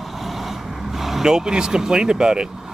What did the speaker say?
Nobody's complained about it.